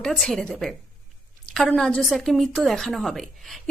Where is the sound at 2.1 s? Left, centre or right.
Centre.